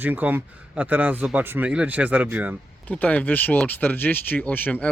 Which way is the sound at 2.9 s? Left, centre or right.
Centre.